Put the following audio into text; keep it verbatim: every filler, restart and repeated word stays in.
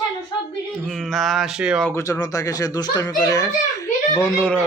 সব ভিডিও। না, সে অগোছানো থাকে, সে দুষ্টামি করে। বন্ধুরা।